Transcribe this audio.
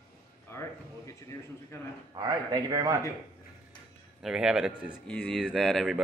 All right, we'll get you in here as soon as we can, man. All right, thank you very much. Thank you. There we have it. It's as easy as that, everybody.